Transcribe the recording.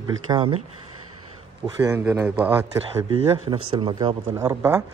بالكامل، وفي عندنا إضاءات ترحيبية في نفس المقابض الأربعة.